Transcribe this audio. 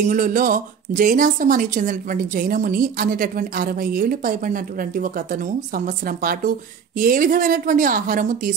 బెంగళూరులో జైనాశ్రమానికి చెందినటువంటి జైనముని అనేటటువంటి 60 ఏళ్లు పైబడినటువంటి ఒక అతను సంవత్సరం పాటు ఏ విధమైనటువంటి ఆహారము